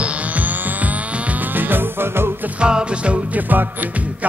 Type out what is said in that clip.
Het is over rood, het gaat een stootje pakken.